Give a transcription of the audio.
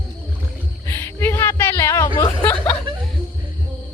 นี่ท่าเต้นแล้วเหรอมึง